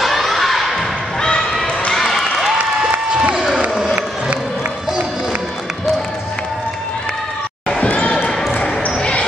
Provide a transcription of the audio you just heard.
Kill Colgan Price.